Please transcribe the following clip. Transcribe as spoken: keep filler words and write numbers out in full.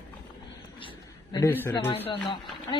ரெட்ஹில்ஸ்ல வாங்கிட்டு வந்தோம். ஆனா.